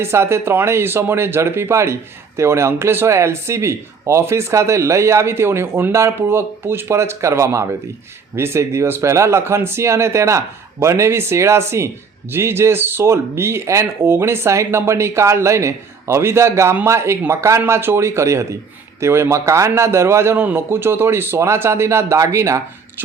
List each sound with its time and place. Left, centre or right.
0.0 s speech: right
20.4 s speech: right